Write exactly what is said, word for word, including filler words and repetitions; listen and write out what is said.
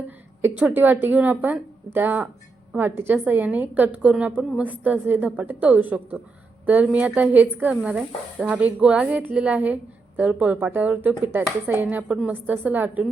एक छोटी वाटी घेऊन आपण त्या वाटीच्या साह्याने कट करून आपण मस्त असे धपाटे तळू शकतो. तर मी आता हेच करणार आहे. तर हा एक गोळा घेतलेला आहे. तर पोळपाटावर तो पिठाच्या साह्याने आपण मस्त असं लाटून.